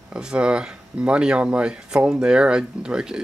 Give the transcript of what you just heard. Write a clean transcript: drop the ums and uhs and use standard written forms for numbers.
of money on my phone there. I